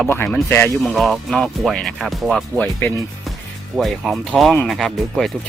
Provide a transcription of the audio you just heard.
บ่ให้มันแซอยู่หมองรอกนอกกล้วยนะครับ เพราะว่ากล้วยเป็น กล้วยหอมทองนะครับ หรือกล้วยทุก